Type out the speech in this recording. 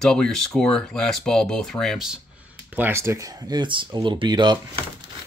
Double your score, last ball, both ramps, plastic. It's a little beat up.